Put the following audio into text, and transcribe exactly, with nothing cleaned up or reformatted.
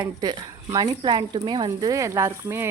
Plant மணி பிளான்ட்டுமே வந்து எல்லாருக்குமே.